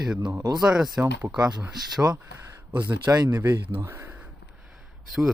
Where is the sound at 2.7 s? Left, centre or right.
Right.